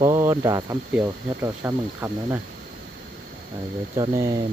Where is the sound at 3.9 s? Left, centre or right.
Centre.